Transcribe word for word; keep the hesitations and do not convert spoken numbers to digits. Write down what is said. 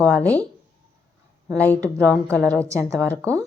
Light brown colour వచ్చేంత వరకు.